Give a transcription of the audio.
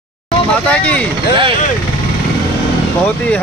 माता की बहुत ही।